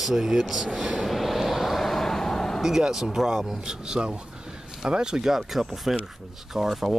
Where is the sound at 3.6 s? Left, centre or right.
Centre.